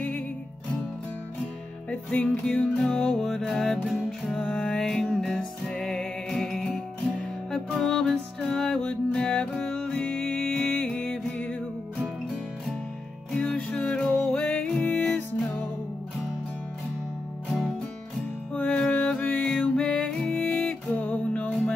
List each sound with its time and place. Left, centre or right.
1.9 s music: left
13.4 s music: left
18.5 s music: centre